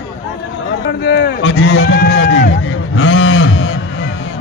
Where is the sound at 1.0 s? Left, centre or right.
Left.